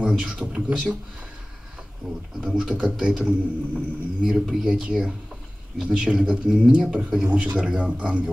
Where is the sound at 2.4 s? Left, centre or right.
Centre.